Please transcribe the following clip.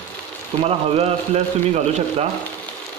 तुम्हाला हवं असल्यास तुम्ही घालू शकता.